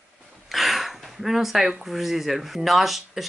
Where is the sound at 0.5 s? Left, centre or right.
Centre.